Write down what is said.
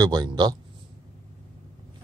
ればいいんだ？